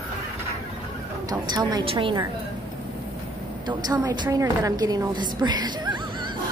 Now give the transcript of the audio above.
Don't tell my trainer. Don't tell my trainer that I'm getting all this bread.